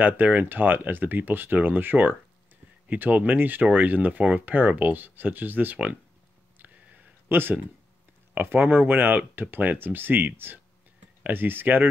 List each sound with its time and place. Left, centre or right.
0.0 s speech: right
7.2 s speech: right